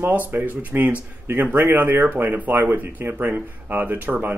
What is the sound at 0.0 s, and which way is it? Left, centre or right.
Speech, right.